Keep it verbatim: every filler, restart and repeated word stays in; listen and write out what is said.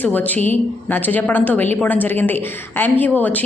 వచ్చి నచ్చజెప్పడంతో వెళ్లిపోవడం జరిగింది. ఎంఈఓ వచ్చి.